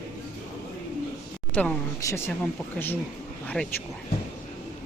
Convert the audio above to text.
Так, зараз я вам покажу гречку.